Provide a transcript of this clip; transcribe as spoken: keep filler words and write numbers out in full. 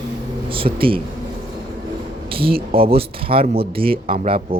সত্যি কী অবস্থার মধ্যে আমরা।